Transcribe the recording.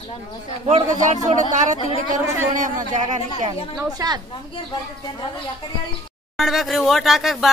Code को जाट छोड़े तारा तिंगड़ी करो सोने अपना जागा नहीं क्या। ಮಾಡ್ಬೇಕ್ರಿ ಓಟ್ ಹಾಕಕ್.